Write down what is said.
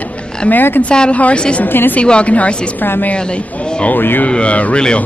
American saddle horses and Tennessee walking horses primarily. Oh, you really a